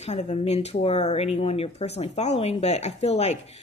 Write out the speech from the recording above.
Kind of a mentor or anyone you're personally following, but I feel like